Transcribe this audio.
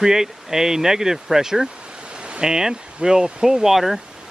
Create a negative pressure and we'll pull water.